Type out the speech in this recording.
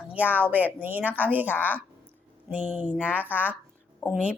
ยาวแบบนี้นะคะพี่ขา นี่นะคะ องค์นี้